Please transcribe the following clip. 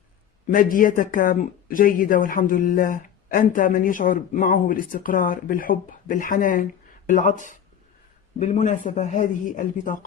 مادياتك جيدة والحمد لله. أنت من يشعر معه بالاستقرار، بالحب، بالحنان، بالعطف. بالمناسبة هذه البطاقة.